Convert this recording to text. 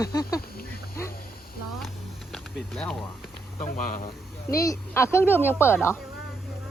ปิดแล้วอ่ะ ต้องมา นี่อ่ะเครื่องดื่มยังเปิดเหรอ?